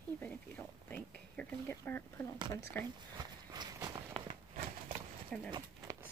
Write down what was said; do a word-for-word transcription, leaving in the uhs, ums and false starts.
Even if you don't think you're gonna get burnt, put on sunscreen. And then